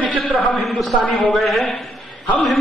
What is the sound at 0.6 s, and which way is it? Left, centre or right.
Speech, centre.